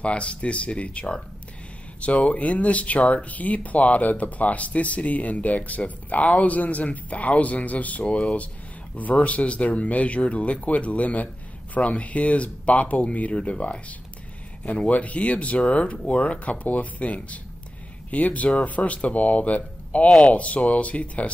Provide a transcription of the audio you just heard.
Plasticity chart. So in this chart, he plotted the plasticity index of thousands and thousands of soils versus their measured liquid limit from his BOPOmeter device. And what he observed were a couple of things. He observed, first of all, that all soils he tested